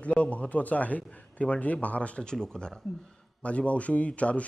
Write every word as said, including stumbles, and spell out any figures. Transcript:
महत्त्वाचं आहे ते म्हणजे महाराष्ट्राची लोकधारा. माझी मावशी चारुशी.